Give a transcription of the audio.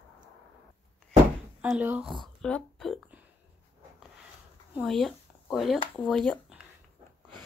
Alors, hop. Voilà, voilà, voilà.